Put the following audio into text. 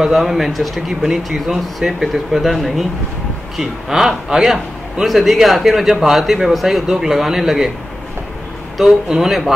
बाजार में मैनचेस्टर की बनी चीज़ों से प्रतिस्पर्धा नहीं की। हाँ, आ गया। 19वीं सदी के आखिर में जब भारतीय व्यवसायी उद्योग लगाने लगे तो उन्होंने।